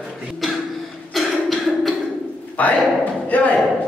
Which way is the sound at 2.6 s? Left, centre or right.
Left.